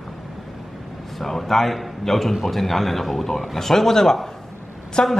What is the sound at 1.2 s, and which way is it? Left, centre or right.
A man's voice, centre.